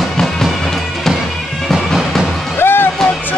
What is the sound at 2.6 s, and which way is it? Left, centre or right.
Music, left.